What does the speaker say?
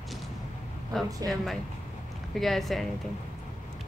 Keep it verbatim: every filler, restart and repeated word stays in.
Oh, never mind. Forget I said anything.